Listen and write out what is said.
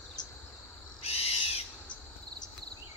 (no speech)